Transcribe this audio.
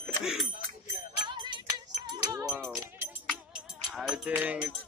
Wow. I think it's